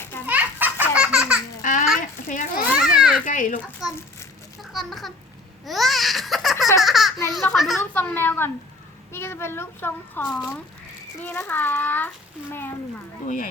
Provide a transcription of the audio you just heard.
กันแกะดีเลย เฟย่าขอให้เพื่อนดูใกล้ๆลูก ทุกคนทุกคนทุกคน ไหนเราขอดูรูปทรงแมวก่อน นี่ก็จะเป็นรูปทรงของนี่นะคะ แมวหรือหมา ตัวใหญ่